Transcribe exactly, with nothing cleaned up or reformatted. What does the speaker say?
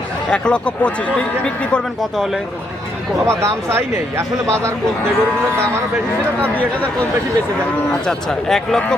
এক লক্ষ পঁচিশ। বিক্রি করবেন কত হলে? বাবা, দাম চাই নেই, আসলে বাজার কম, গরুগুলোর দাম আরো বেশি ছিল, তা দুই এক হাজার কম বেশি বেঁচে গেল। আচ্ছা আচ্ছা, এক লক্ষ।